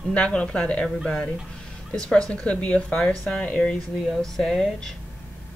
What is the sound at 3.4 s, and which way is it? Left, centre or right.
Speech, left.